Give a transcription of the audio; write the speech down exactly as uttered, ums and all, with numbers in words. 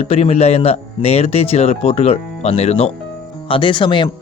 താൽപ്പര്യമില്ല എന്ന് നേരത്തെ ചില റിപ്പോർട്ടുകൾ വന്നിരുന്നു. അതേസമയം.